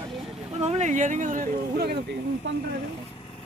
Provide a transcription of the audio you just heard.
মামলে earring এ ধরে ঘুরে গেল পাম্পটা।